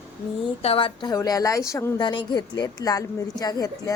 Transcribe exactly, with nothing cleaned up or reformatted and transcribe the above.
मी तवा ठेवलेला आहे, शेंगदाणे घेतलेत, लाल मिरच्या घेतल्या.